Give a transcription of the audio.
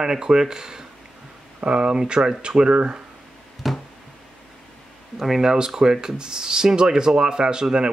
Kind of quick. Let me try Twitter. I mean, that was quick. It seems like it's a lot faster than it